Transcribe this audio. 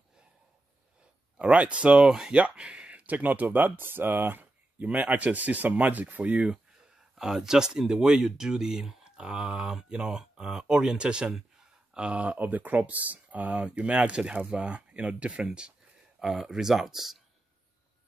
All right, so yeah, take note of that. You may actually see some magic for you just in the way you do the orientation of the crops. You may actually have different results.